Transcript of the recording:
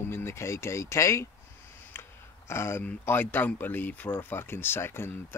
In the KKK. I don't believe for a fucking second.